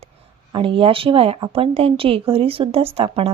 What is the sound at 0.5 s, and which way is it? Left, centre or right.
Speech, right.